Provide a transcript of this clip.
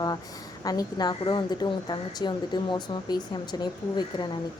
அன்றைக்கி நான் கூட வந்துட்டு உங்கள் தங்கச்சியை வந்துட்டு மோசமாக பேசி அமிச்சனே பூ வைக்கிறேன் அன்றைக்கி.